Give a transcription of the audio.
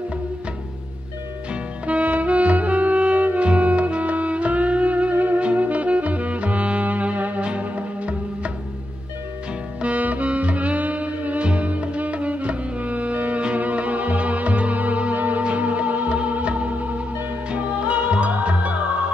(no speech)